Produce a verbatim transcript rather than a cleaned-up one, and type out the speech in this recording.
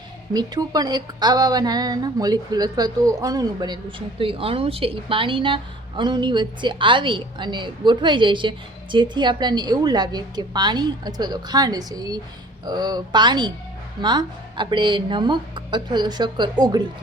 મીઠું પણ એક આવા આવા નાના નાના મોલિક્યુલ અથવા તો અણુનું બનેલું છે. તો એ અણુ છે એ પાણીના અણુની વચ્ચે આવી અને ગોઠવાઈ જાય છે, જેથી આપણને એવું લાગે કે પાણી અથવા તો ખાંડ છે એ પાણીમાં આપણે નમક અથવા તો શક્કર ઓગળી ગયા.